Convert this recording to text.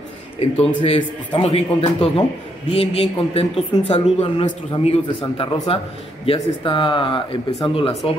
Entonces, pues estamos bien contentos, ¿no? Bien, bien contentos. Un saludo a nuestros amigos de Santa Rosa. Ya se está empezando las obras.